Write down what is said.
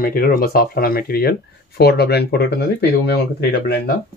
Material ரொம்ப சாஃப்டான material. 499 போட்டுட்டு இருந்தது. இப்போ இதுவுமே உங்களுக்கு 399 தான்.